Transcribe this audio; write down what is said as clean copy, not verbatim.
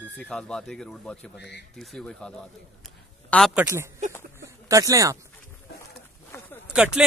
दूसरी खास बात है कि रोड बहुत अच्छे बने हैं। तीसरी कोई खास बात नहीं है। आप कट लें, कट लें, आप कट लें।